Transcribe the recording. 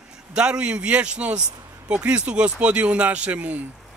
Daruj im vječnost po Hristu Gospodinu našemu.